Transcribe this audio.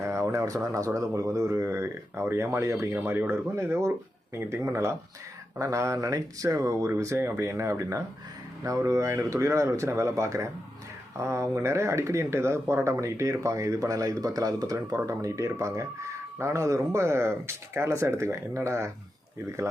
உடனே அவர் சொன்னார், நான் சொன்னது உங்களுக்கு வந்து ஒரு அவர் ஏமாளி அப்படிங்கிற மாதிரியோட இருக்கும், இல்லை ஏதோ ஒரு நீங்கள் திங்க் பண்ணலாம். ஆனால் நான் நினைச்ச ஒரு விஷயம் அப்படி என்ன அப்படின்னா, நான் ஒரு 500 தொழிலாளர்களை வச்சு நான் வேலை பார்க்குறேன். அவங்க நிறைய அடிக்கடி என்கிட்ட ஏதாவது போராட்டம் பண்ணிக்கிட்டே இருப்பாங்க, இது பண்ணலை, இது பத்தலை, அது பத்தலைன்னு போராட்டம் பண்ணிக்கிட்டே இருப்பாங்க. நானும் அதை ரொம்ப கேர்லெஸ்ஸாக எடுத்துக்குவேன், என்னடா இதுக்கெல்லாம்.